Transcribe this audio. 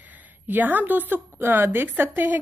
यहाँ हम दोस्तों देख सकते हैं।